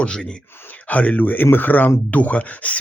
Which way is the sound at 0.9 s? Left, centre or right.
Left.